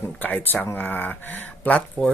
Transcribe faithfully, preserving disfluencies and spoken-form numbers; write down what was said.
Kahit sa uh, platform.